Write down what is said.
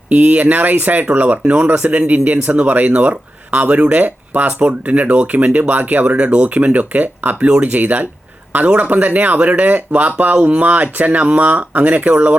ഈ NRIs ആയിട്ടുള്ളവർ, non resident Indians എന്ന് പറയുന്നവർ അവരുടെ പാസ്പോർട്ടിന്റെ ഡോക്യുമെൻറ്റ്, ബാക്കി അവരുടെ ഡോക്യുമെന്റൊക്കെ അപ്ലോഡ് ചെയ്താൽ, അതോടൊപ്പം തന്നെ അവരുടെ വാപ്പ, ഉമ്മ, അച്ഛൻ, അമ്മ അങ്ങനെയൊക്കെ ഉള്ളവർ.